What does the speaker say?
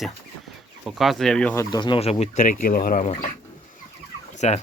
Показує, в його должно вже бути 3 кілограми. Це.